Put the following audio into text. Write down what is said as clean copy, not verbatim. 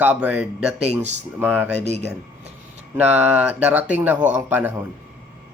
Covered the things, mga kaibigan, na darating na ho ang panahon.